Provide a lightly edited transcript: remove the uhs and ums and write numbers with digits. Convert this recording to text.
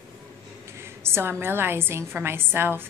So I'm realizing for myself